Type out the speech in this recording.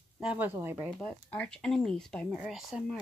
That was a library book. Arch Enemies by Marissa.